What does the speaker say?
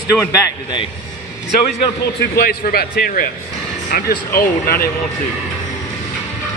Doing back today. So he's gonna pull two plates for about 10 reps. I'm just old and I didn't want to.